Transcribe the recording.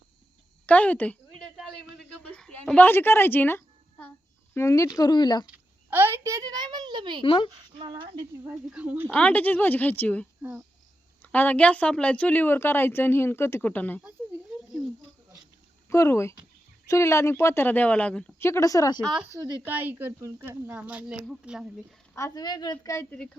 काय होतंय? व्हिडिओ चालू आहे म्हणून गप्प बसते आणि भाजी करायची ना? हा. मग नीट करू होईल. अय, ते नाही म्हणलं मी. मग? मला अंड्याची भाजी खाऊ वाटली. अंड्याचीच भाजी खायची होय? हा. आता गॅस संपलाय, चुलीवर करायचं आणि हे कधी कुठं नाही. असू दे, कर की मग. करू होय. चुलीला आणि पोत्याला द्यावा लागेल. इकडं सर असे. असू दे, काही कर पण कर ना, मला लय भूक लागली. असं वेगळंच काहीतरी.